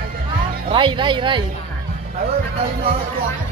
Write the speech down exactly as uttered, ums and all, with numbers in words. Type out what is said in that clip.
រៃរៃរៃ។